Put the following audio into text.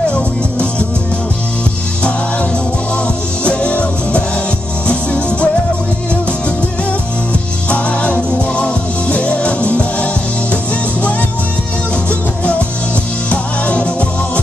We used to live. I want them back. This is where we used to live. I want them back. This is where we used to live. I want.